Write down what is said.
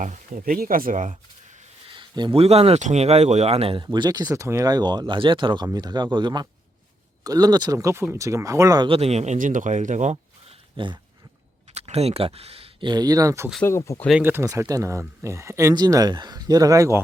배기가스가 물관을 통해 가지고 요 안에 물재킷을 통해 가지고 라지에타로 갑니다. 그래갖고 이게 막 끓는 것처럼 거품이 지금 막 올라가거든요. 엔진도 과열되고. 그러니까 이런 푹 썩은 포크레인 같은 거 살 때는 엔진을 열어 가지고.